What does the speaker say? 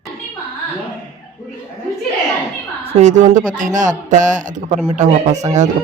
So இது வந்து பார்த்திங்கன்னா அத்தை, அதுக்கப்புறமேட்டு அவங்க பசங்க, அதுக்கப்புறம்.